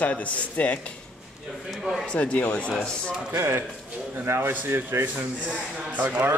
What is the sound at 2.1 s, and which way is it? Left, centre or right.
Speech, left.